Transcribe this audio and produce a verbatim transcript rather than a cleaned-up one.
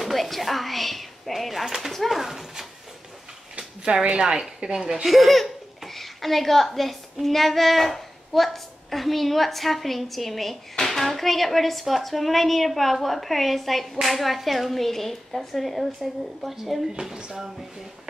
Which I very like as well. Very like. Good English. And I got this never, what's, I mean, what's happening to me? How can I get rid of spots? When will I need a bra? What are periods like? Why do I feel moody? That's what it all says at the bottom. Because you just are moody.